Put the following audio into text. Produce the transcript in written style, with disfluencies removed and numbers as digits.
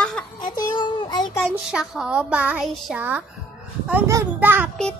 Ito yung alkansya ko. Bahay siya. Ang ganda.